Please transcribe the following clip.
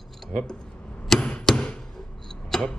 Hop. Hop.